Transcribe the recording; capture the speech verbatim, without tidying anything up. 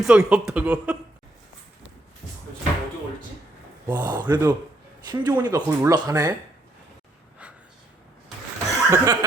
성이 없다고. 지금 어디 걸리지? 와, 그래도 힘 좋으니까 거기 올라가네.